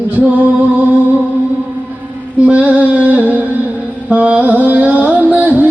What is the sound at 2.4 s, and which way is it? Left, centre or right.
Music, right.